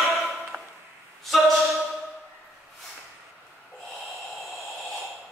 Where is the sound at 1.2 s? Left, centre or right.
Centre.